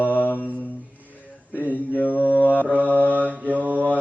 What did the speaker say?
Sabbītiyo rājo